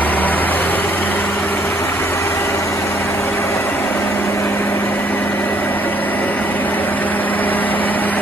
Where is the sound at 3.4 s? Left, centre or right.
Left.